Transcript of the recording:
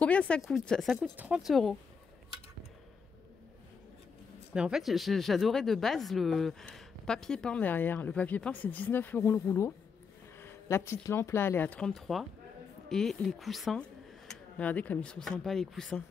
Combien ça coûte? Ça coûte 30 euros. Mais en fait, j'adorais de base le papier peint derrière. Le papier peint, c'est 19 euros le rouleau. La petite lampe, là, elle est à 33. Et les coussins, regardez comme ils sont sympas, les coussins.